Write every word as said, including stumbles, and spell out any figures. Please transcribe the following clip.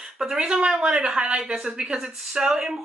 But the reason why I wanted to highlight this is because it's so important.